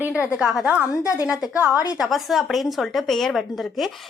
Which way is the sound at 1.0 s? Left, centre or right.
Left.